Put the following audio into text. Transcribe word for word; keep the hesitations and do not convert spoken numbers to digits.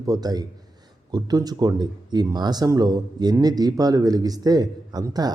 పోతాయి. గుర్తుంచుకోండి, ఈ మాసంలో ఎన్ని దీపాలు వెలిగిస్తే అంత.